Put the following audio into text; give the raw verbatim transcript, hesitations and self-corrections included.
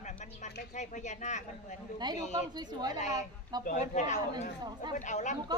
มันมันไม่ใช่พญานาคมันเหมือนดู ไหนดูกล้องสวยๆเวลาเราโพสท่าหนึ่งสองสาม เพิ่นเอาลำ ดูกล้อง